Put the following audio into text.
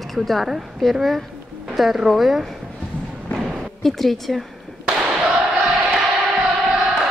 Удара. Первое, второе и третье.